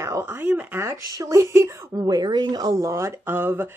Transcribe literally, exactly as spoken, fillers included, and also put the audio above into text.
Now, I am actually wearing a lot of